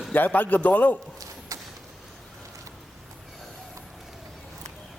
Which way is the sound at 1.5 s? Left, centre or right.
Right.